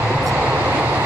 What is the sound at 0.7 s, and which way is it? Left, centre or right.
Vehicle, right.